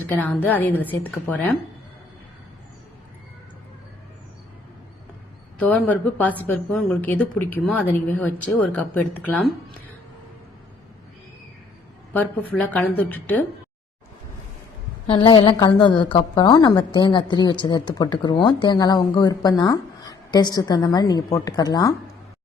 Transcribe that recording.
நான் வந்து அதையும் இதில் சேர்த்துக்க போகிறேன். துவரம்பருப்பு பாசிப்பருப்பு உங்களுக்கு எது பிடிக்குமோ அதை நீங்கள் வேக வச்சு ஒரு கப் எடுத்துக்கலாம். பருப்பு ஃபுல்லாக கலந்து விட்டுட்டு நல்லா எல்லாம் கலந்து வந்ததுக்கப்புறம் நம்ம தேங்காய் திருவி வச்சதை எடுத்து போட்டுக்கிடுவோம். தேங்காய்லாம் உங்கள் விருப்பம் தான், டேஸ்ட்டுக்கு தகுந்த மாதிரி நீங்கள் போட்டுக்கலாம்.